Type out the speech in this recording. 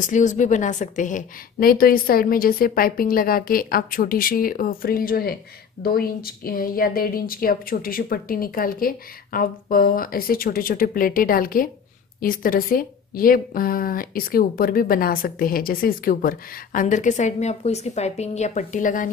Sleeves भी बना सकते हैं। नहीं तो इस साइड में जैसे पाइपिंग लगा के आप छोटी सी फ्रिल जो है 2 इंच या 1.5 इंच की आप छोटी सी पट्टी निकाल के आप ऐसे छोटे छोटे प्लेटें डाल के इस तरह से ये इसके ऊपर भी बना सकते हैं। जैसे इसके ऊपर अंदर के साइड में आपको इसकी पाइपिंग या पट्टी लगानी।